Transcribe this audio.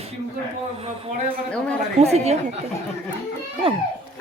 মুছে দিও।